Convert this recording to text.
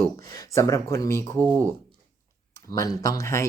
ขสำหรับคนมีคู่ มันต้องให้